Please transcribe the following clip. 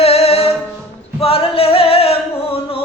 পারলে মন।